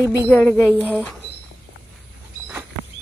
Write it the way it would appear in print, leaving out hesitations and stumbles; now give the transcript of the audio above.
बिगड़ गई है।